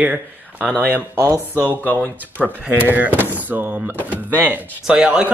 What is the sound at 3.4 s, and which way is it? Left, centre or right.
Speech, right.